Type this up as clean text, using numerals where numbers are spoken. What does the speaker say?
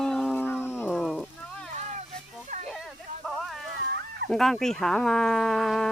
Nqa nqis hav mas.